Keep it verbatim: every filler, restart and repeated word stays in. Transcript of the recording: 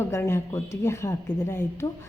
ಒಗ್ಗರಣೆ ಹಾಕೋತ್ತಿಗೆ ಹಾಕಿದರೆ ಆಯಿತು.